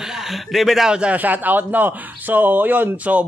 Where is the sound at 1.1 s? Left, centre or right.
Right.